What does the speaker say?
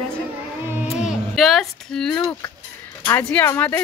Just look, আজকে আমাদের।